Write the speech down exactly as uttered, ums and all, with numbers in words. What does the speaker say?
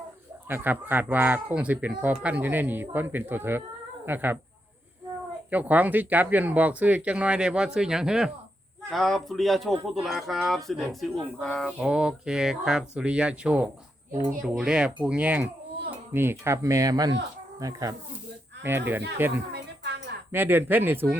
นะครับคาดว่าคงสิเป็นพ่อพันธุ์อยู่ในนี่พ้นเป็นตัวเถิกนะครับ เจ้าของที่จับยันบอกซื้อจังน้อยได้บ่ซื้อหยังเฮ้อ ครับสุริยะโชคโคตุลาครับซื้อเด่นซื้ออุ้มครับ โอเคครับ สุริยะโชค ผู้ดูแลผู้แง่ง นี่ครับแม่มันนะครับ แม่เดือนเพ็ญ แม่เดือนเพ็ญนี่สูง